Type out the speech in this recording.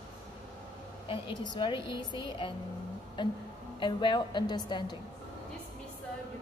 And it is very easy and well understanding. This mixer you